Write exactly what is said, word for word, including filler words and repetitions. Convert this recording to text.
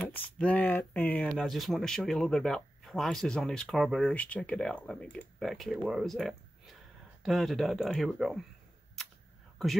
That's that, and I just want to show you a little bit about prices on these carburetors. Check it out. Let me get back here where I was at. Da da da da. Here we go. Because